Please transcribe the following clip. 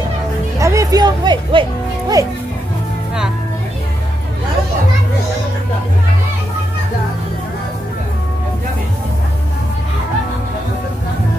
I with you. Wait, wait, wait. Nah.